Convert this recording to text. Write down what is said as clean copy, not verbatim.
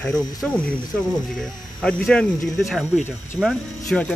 자유로 서보 움직입니다. 서보가 움직여요. 아주 미세한 움직이는데 잘 안 보이죠. 그렇지만 주행할 때는.